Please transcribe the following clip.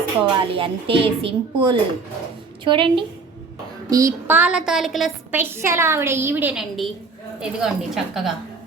కోవాలి, అంతే సింపుల్. చూడండి, ఈ పాల తాలికల స్పెషల్ ఆవిడ ఈవిడేనండి. ఇదిగోండి చక్కగా.